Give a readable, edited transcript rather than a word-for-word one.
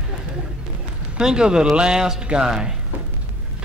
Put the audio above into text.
Think of the last guy.